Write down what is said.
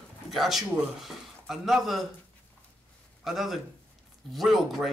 We got you another real great.